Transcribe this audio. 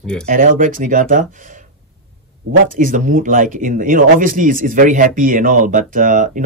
Yes. At Albirex Niigata, what is the mood like in, you know, obviously it's very happy and all, but